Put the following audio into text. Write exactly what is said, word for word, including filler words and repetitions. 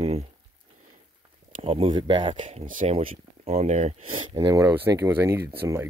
I'll move it back and sandwich it on there. And then what I was thinking was I needed some like